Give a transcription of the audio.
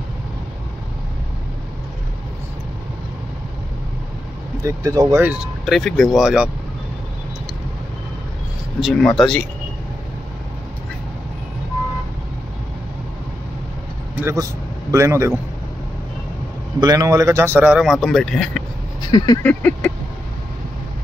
देखते जाओ guys, traffic देखो आज आप। जी माता जी देखो बलेनो, देखो बलेनो वाले का जहाँ सर आ रहा है वहां तुम बैठे हैं।